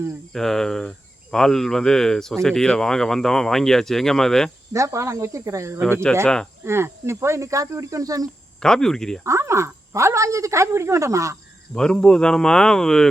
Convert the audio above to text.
பால் வந்து சொசைட்டியில் வாங்க வந்தோம், வாங்கியாச்சு. எங்கம்மா அது? இந்த பால் அங்கே வச்சிருக்கிறேன். வச்சாச்சா? நீ போய் நீ காப்பி குடிக்கணும் சாமி. காப்பி குடிக்கிறியா? ஆமாம், பால் வாங்கிட்டு காப்பி குடிக்க வேண்டாமா? வரும்போது தானம்மா.